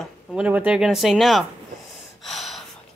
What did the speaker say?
I wonder what they're gonna say now.